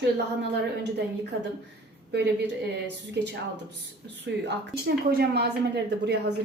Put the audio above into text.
Şöyle lahanaları önceden yıkadım. Böyle bir süzgece aldım. Suyu aktı. İçine koyacağım malzemeleri de buraya hazırladım.